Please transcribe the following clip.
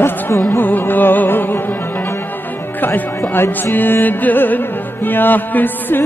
Kalp acı dünya hüsnü.